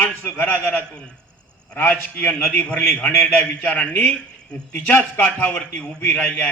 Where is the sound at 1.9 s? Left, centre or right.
Left.